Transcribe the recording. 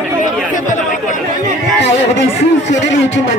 தயவு செய்து.